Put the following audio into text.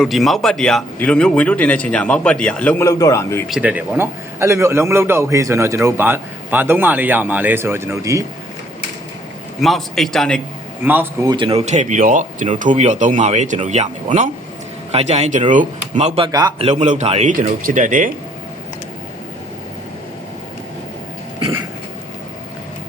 ဒီ mouse pad တွေကဒီလိုမျိုး Windows တင်တဲ့ချိန်ကျ mouse pad တွေကအလုပ်မလုပ်တော့တာမျိုးဖြစ်တတ်တယ်ပေါ့နော်အဲ့လိုမျိုးအလုပ်မလုပ်တော့ဘူးဟေးဆိုတော့ကျွန်တော်တို့ဘာသုံးမှလေးရမှာလဲဆိုတော့ကျွန်တော်တို့ဒီ mouse external mouse ကိုကျွန်တော်တို့ထည့်ပြီးတော့ကျွန်တော်တို့ထိုးပြီးတော့သုံးမှာပဲကျွန်တော်တို့ရမယ်ပေါ့နော်ခါကြရင်ကျွန်တော်တို့ mouse pad ကအလုပ်မလုပ်တာတွေကျွန်တော်တို့ဖြစ်တတ်တယ်။